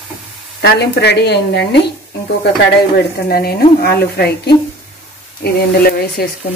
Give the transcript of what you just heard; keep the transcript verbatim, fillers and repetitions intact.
తాలింపు రెడీ అయిందండి. ఇంకొక కడాయి పెడుతున్నా నేను ఆలు ఫ్రైకి. ఇది ఇందులో వేసేసుకుందాం.